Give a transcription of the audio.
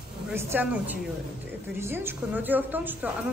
Растянуть ее, эту резиночку. Но дело в том, что оно